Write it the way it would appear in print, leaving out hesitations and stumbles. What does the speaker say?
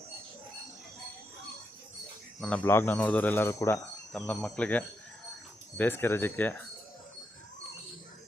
ನನ್ನ ಬ್ಲಾಗ್ನ ನೋಡಿದವರೆಲ್ಲರೂ ಕೂಡ ತಮ್ಮ ತಮ್ಮ ಮಕ್ಕಳಿಗೆ ಬೇಸಿಗೆ ರಜಕ್ಕೆ.